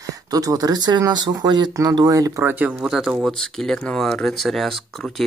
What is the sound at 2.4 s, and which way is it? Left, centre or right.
Speech, right.